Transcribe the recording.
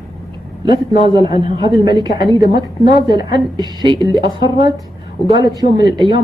لا تتنازل عنها. هذه الملكة عنيدة، ما تتنازل عن الشيء اللي أصرت وقالت يوم من الأيام.